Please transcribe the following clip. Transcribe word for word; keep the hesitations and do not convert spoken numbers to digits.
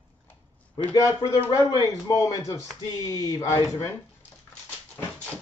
We've got for the Red Wings, moment of Steve Yzerman.